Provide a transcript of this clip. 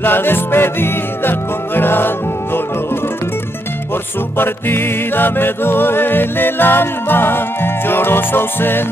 La despedida con gran dolor. Por su partida me duele el alma, lloro su ausencia.